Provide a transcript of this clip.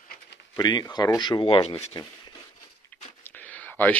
при хорошей влажности. А еще